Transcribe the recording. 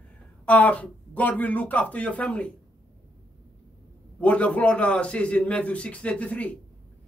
God will look after your family. What the Lord says in Matthew 6:33.